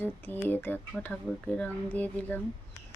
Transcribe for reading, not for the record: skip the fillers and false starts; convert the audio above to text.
দিয়ে দেখো ঠাকুরকে রং দিয়ে দিলাম।